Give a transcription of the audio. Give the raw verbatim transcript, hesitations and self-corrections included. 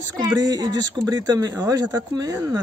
Descobri e descobri também. Ó, já tá comendo.